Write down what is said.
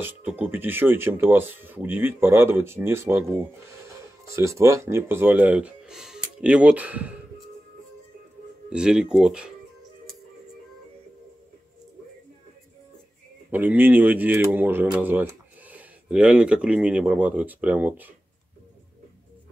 Что купить еще и чем-то вас удивить, порадовать не смогу. Средства не позволяют. И вот зерикот. Алюминиевое дерево можно назвать. Реально как алюминий обрабатывается. Прям вот.